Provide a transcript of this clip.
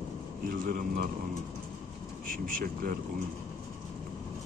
Yıldırımlar onun, şimşekler onun.